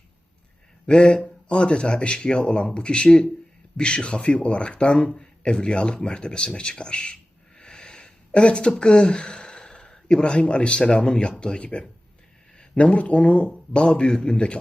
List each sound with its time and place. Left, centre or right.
0.9 s speech: left
7.6 s a sound: left
8.8 s speech: left
14.1 s speech: centre